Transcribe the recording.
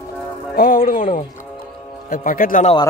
ஆ விடுங்க விடுங்க, அது பக்கத்தில் ஆனால் வர.